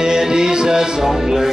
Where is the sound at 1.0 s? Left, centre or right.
Centre.